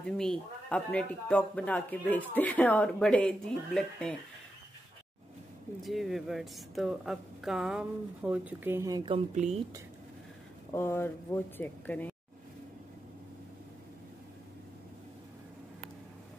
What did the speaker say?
आदमी अपने टिकटॉक बना के भेजते हैं और बड़े अजीब लगते हैं। जी व्यूअर्स, तो अब काम हो चुके हैं कंप्लीट और वो चेक करें।